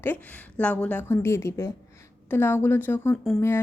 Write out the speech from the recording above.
লাউগুলো এখন দিয়ে দিবে। তো লাউগুলো যখন উমে।